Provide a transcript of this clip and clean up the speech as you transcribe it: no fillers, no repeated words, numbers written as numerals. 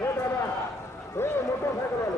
हो बाबा, हो मोटरसायकलवाले.